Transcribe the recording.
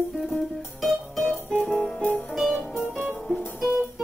(no speech)